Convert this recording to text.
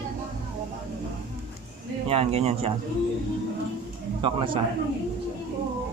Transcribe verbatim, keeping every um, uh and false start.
Yan, ganyan siya. Lock na siya.